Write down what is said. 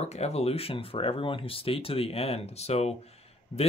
Evolution for everyone who stayed to the end. So this